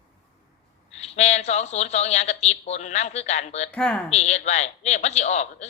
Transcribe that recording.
แม่น202หยังก็ติดบนน้ำคือการเบิด ค่ะ ที่เฮ็ดไว้เลขมันสิออก